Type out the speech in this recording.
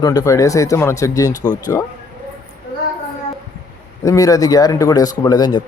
25 days అయితే మనం check చేయించుకోవచ్చు. మీరు అది గ్యారంటీ కూడా వేసుకోలేదు అని చెప్తారు.